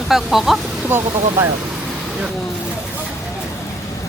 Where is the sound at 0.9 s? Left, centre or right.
Right.